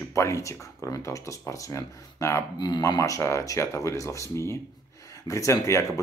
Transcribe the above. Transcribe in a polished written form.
Политик, кроме того, что спортсмен. А мамаша чья-то вылезла в СМИ. Гриценко якобы